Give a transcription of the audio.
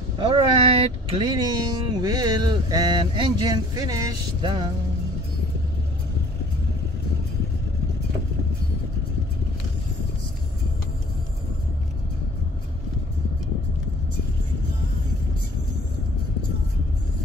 Alright, cleaning wheel and engine finished down.